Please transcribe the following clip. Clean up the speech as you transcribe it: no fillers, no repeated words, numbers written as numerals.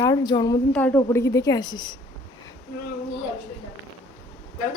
আর জন্মদিন তার একটু ওপরে গিয়ে দেখে আসিস। নিয়ে যাবি। আমি।